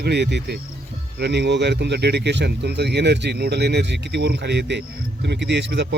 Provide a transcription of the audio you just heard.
सगळी येते इथे. रनिंग वगैरे, तुमचं डेडिकेशन, तुमचं energy, nodal energy किती वरून खाली येते, तुम्ही किती HPचा.